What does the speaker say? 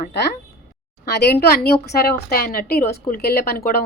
అదేంటో అన్నీ ఒకసారి వస్తాయన్నట్టు ఈరోజు స్కూల్కి వెళ్ళే పని కూడా.